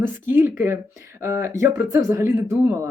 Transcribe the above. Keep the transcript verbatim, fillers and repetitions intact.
Наскільки е, я про це взагалі не думала.